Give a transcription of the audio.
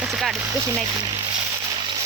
कशी काढत कशी नाही ती.